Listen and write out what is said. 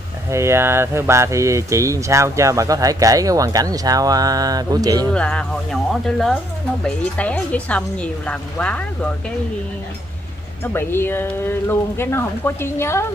Thì thưa bà thì chị sao cho bà có thể kể cái hoàn cảnh sao của chị? Như là hồi nhỏ tới lớn nó bị té dưới sông nhiều lần quá rồi cái nó bị luôn cái nó không có trí nhớ.